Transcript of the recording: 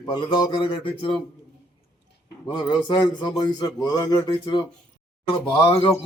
పల్లె దవాఖాన కట్టించినాం, మన వ్యవసాయానికి సంబంధించిన గోదాం కట్టించినాం. ఇక్కడ బాగా.